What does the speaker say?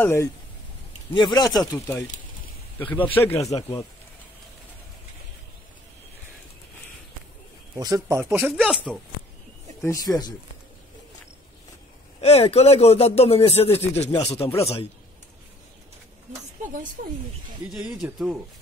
Dalej. Nie wraca tutaj. To chyba przegra zakład. Poszedł, patrz, poszedł w miasto. Ten świeży. Kolego, nad domem jest, ty też miasto tam, wracaj. No pogoń swoim jeszcze. Idzie, idzie, tu.